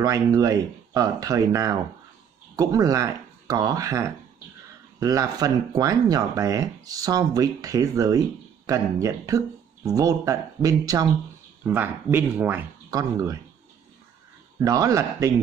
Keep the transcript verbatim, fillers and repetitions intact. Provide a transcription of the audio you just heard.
Loài người ở thời nào cũng lại có hạn, là phần quá nhỏ bé so với thế giới cần nhận thức vô tận bên trong và bên ngoài con người. Đó là tình.